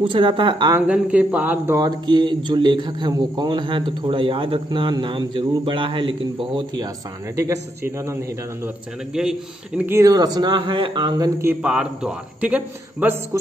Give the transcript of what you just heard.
पूछा जाता है आंगन के पार द्वार के जो लेखक हैं वो कौन है, तो थोड़ा याद रखना, नाम जरूर बड़ा है लेकिन बहुत ही आसान है, ठीक है। सच्चिदानंद हीरानंद वात्स्यायन। इनकी जो रचना है आंगन के पार द्वार, ठीक है। बस कुछ।